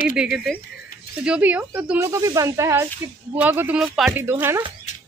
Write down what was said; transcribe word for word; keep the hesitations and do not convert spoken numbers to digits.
देखे थे। तो जो भी हो, तो तुम लोग को भी बनता है आज कि बुआ को तुम लोग पार्टी दो, है ना।